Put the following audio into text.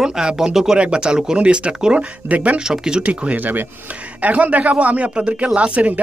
বন্ধ করে একবার চালু করুন, রিস্টার্ট করুন, দেখবেন সব কিছু ঠিক হয়ে যাবে। এখন দেখাবো আমি আপনাদেরকে লাস্ট সেটিংটা।